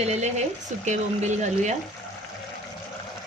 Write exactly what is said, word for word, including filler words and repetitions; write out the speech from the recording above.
केलेले हे सुके बोंबील घालूया.